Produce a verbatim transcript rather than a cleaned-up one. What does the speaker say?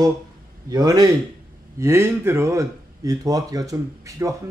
연예인, 예인들은 이 도화기가 좀 필요합니다.